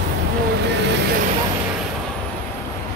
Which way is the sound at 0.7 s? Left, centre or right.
Right.